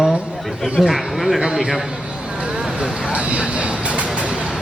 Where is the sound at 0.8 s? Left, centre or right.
Centre.